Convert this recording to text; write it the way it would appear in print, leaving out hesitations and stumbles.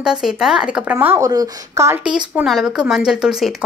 தான் சேர்த்தேன். அதுக்கப்புறமா ஒரு 1/4 டீஸ்பூன் அளவுக்கு மஞ்சள் தூள் சேர்த்துக்கோங்க.